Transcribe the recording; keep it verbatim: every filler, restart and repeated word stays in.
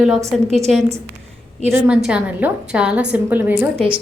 Vlogs and kitchens. ఈరోజు మన ఛానల్లో చాలా సింపుల్ వేలో టేస్ట్.